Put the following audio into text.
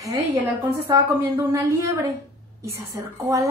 Y el halcón se estaba comiendo una liebre y se acercó al